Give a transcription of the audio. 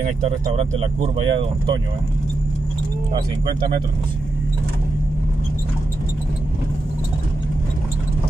Ahí está el restaurante La Curva ya de Don Toño, ¿eh? A 50 metros.